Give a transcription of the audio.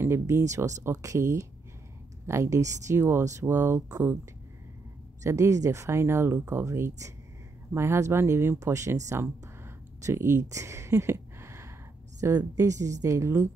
And the beans was okay, like the stew was well cooked. So this is the final look of it. My husband even portioned some to eat. So this is the look.